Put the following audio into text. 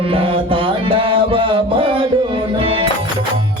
ತಾಂಡವ ಮಾಡೋಣ.